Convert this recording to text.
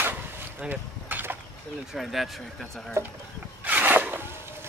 Okay. Shouldn't have tried that trick. That's a hard one.